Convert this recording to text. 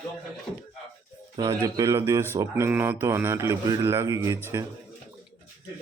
તો આજે પહેલો દિવસ ઓપનિંગનો હતો અને આટલી ભીડ લાગી ગઈ છે.